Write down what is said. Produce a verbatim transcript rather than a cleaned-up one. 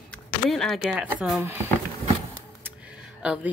Then I got some of the